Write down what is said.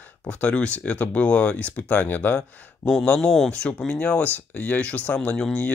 Повторюсь, это было испытание, да. Но на новом все поменялось. Я еще сам на нем не